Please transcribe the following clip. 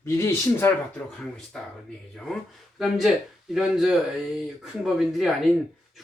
미리 심사를 받도록 하는 것이다. 그런 얘기죠. 그다음 이제 이런 큰 법인들이 아닌